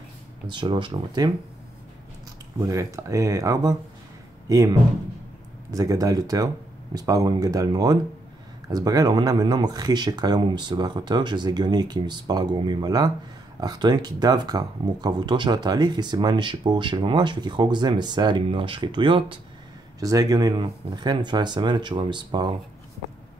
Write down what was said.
אז 3 לא מתאים. בואו נראה את 4. אם זה גדל יותר, מספר הגורמים גדל מאוד, אז בראל אומנם אינו מכחיש שכיום הוא מסובך יותר, שזה הגיוני כי מספר הגורמים עלה, אך טוען כי דווקא מורכבותו של התהליך היא סימן לשיפור של ממש, וכי חוק זה מסייע למנוע שחיתויות, שזה הגיוני לנו. ולכן אפשר לסמן את תשובה מספר.